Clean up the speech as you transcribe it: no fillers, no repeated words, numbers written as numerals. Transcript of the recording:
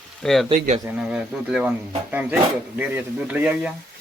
તૈયાર થઈ ગયા છે અને હવે દૂધ લેવાનો ટાઈમ થઈ ગયો, તો ડેરીએથી દૂધ લઈ આવ્યા.